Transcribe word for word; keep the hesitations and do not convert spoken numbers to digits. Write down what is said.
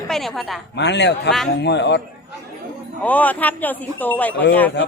ไปเนี่ยพ่อตา มันแล้วทับของห้อยออด โอ้ทับเจ้าสิงโตไว้บ่จ้า เออทับ